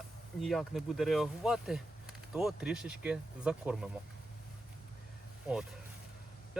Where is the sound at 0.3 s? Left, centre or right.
Centre.